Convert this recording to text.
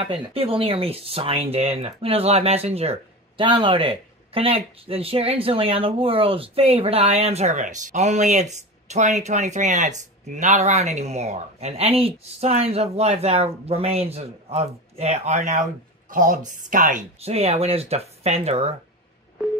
Happened. People near me signed in. Windows Live Messenger. Download it. Connect and share instantly on the world's favorite IM service. Only it's 2023 and it's not around anymore. And any signs of life that remains of it are now called Skype. So yeah, Windows Defender.